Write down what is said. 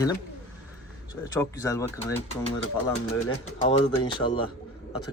Şöyle çok güzel bakın renk tonları falan böyle. Havada da inşallah.